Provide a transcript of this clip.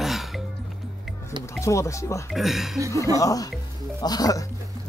지금 다 처먹었다, 씨발. 아.